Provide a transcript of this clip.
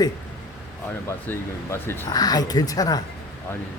아니, 맛에 이거 맛에 아, 괜찮아. 아니.